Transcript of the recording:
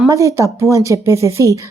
అమ్మదే తప్పు అని చెప్పేసేసి.